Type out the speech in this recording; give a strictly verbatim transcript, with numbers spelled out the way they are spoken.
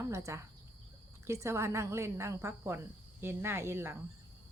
ำละจ้ะ คิดซะว่านั่งเล่นนั่งพักผ่อนเอนหน้าเอนหลัง